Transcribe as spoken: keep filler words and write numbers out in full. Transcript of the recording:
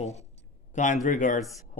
Kind regards.